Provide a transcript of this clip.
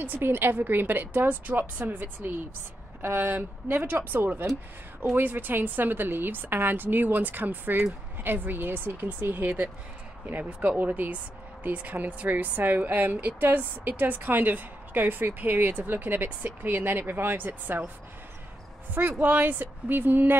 To be an evergreen, but it does drop some of its leaves. Never drops all of them, always retains some of the leaves, and new ones come through every year. So you can see here that, you know, we've got all of these coming through. So it does kind of go through periods of looking a bit sickly, and then it revives itself. Fruit wise, we've never